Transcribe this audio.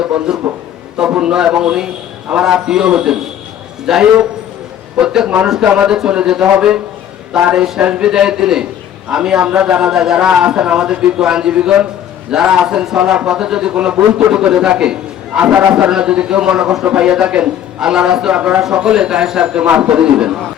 বন্ধুত্বপূর্ণ এবং উনি আমার আত্মীয় হতেন। যাই হোক, প্রত্যেক মানুষকে আমাদের চলে যেতে হবে। তার এই শেষ বিদায়ের দিনে আমরা যারা যারা আছেন, আমাদের বিজ্ঞ আইনজীবীগণ যারা আছেন, চলার পথে যদি কোনো ভুল ত্রুটি করে থাকে, আচার আচরণে যদি কেউ মনে কষ্ট পাইয়া থাকেন, আল্লাহ রাস্তা আপনারা সকলে তাহের সাহেবকে মাফ করে দিবেন।